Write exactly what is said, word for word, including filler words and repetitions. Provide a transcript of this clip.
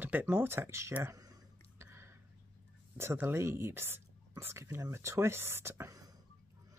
A bit more texture to the leaves. Just giving them a twist.